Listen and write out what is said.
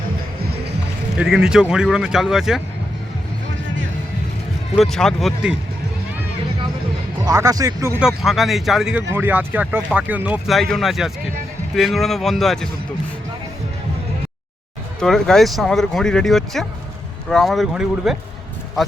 এদিকে নিচেও ঘুড়ি উড়ানো চালু আছে, পুরো ছাদ ভর্তি, আকাশে একটু কোথাও ফাঁকা নেই, চারিদিকে ঘুড়ি। আজকে একটা পাখিও no fly zone আছে, আজকে প্লেন উড়ানো বন্ধ আছে শুধু। তো গাইস, আমাদের ঘুড়ি রেডি হচ্ছে, এবার আমাদের ঘুড়ি উঠবে।